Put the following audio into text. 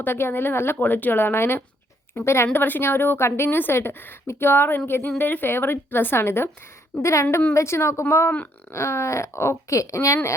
ക്ലോത്തൊക്കെ ആണെങ്കിലും നല്ല ക്വാളിറ്റി ഉള്ളതാണ്. അതിന് ഇപ്പോൾ 2 വർഷം ഞാൻ ഒരു കണ്ടിന്യൂസ് ആയിട്ട് മിക്കവാറും എനിക്ക് ഇതിന്റെ ഒരു ഫേവറേറ്റ് ഡ്രസ്സാണിത്. ഇത് രണ്ടും വെച്ച് നോക്കുമ്പോൾ ഓക്കെ ഞാൻ.